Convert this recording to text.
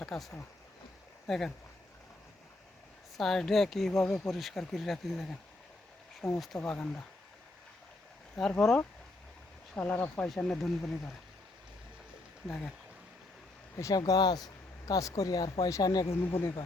কাজ। দেখেন সাইডে কীভাবে পরিষ্কার করে রাখি, দেখেন সমস্ত বাগানটা। তারপরও শালারা পয়সা নিয়ে ধনপুনি করে। দেখেন এসব গাছ কাজ করি আর পয়সা নিয়ে ধনপুনি করে।